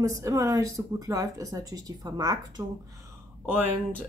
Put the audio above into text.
Es immer noch nicht so gut läuft, ist natürlich die Vermarktung. Und